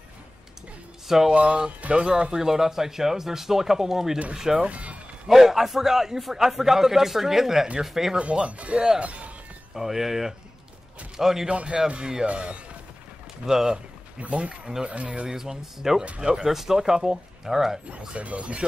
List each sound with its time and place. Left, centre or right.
1.0 s speech: centre
1.3 s speech: right
2.4 s a man's voice: centre
4.6 s speech: right
5.3 s a man's voice: centre
8.2 s speech: right
8.7 s speech: right
9.8 s a man's voice: centre
11.4 s speech: right
13.5 s a man's voice: centre
14.2 s speech: right
15.2 s a man's voice: centre
16.4 s a man's voice: centre
18.1 s speech: right